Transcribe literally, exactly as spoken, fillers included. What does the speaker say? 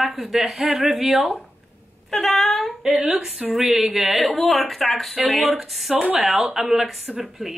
Back with the hair reveal. Ta-da! It looks really good. It worked actually. It worked so well. I'm like super pleased.